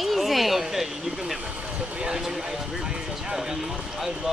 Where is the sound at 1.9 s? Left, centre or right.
Right.